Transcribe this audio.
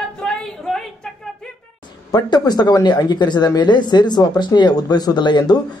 ಪಠ್ಯಪುಸ್ತಕವನ್ನೇ ಅಂಗೀಕರಿಸಿದ ಮೇಲೆ ಸೇರಿಸುವ ಪ್ರಶ್ನೆಯೇ ಉದ್ಭವಿಸುವುದಿಲ್ಲ ಎಂದು.